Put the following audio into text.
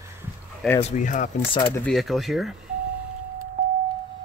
As we hop inside the vehicle here.